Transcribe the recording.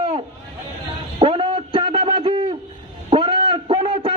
কোন চাঁদাবাজি করার কোন।